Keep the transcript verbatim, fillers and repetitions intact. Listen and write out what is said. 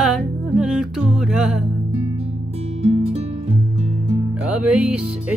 A la altura. Habéis.